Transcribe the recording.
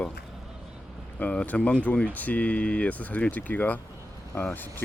전망 좋은 위치에서 사진을 찍기가 쉽지.